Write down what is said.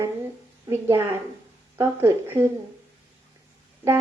นั้นวิญญาณก็เกิดขึ้น